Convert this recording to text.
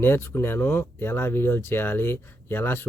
నేర్చుకున్నాను. ఎలా వీడియోలు చేయాలి, ఎలా.